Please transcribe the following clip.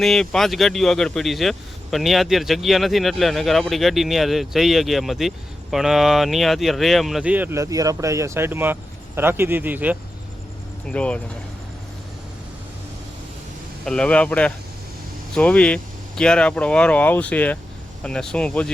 ની પાંચ ગાડીઓ આગળ પડી છે, પણ ત્યાં અત્યારે જગ્યા નથી ને એટલે, નકર આપણી ગાડી ત્યાં જઈ ગયા એમ હતી, પણ ત્યાં અત્યારે રે એમ નથી, એટલે અત્યારે આપણે અહીંયા સાઈડમાં રાખી દીધી છે. જોવો તમે. એટલે હવે આપણે જોવી ક્યારે આપણો વારો આવશે અને શું પોઝિશન.